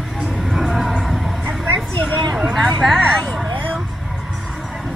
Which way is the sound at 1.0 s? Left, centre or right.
Centre.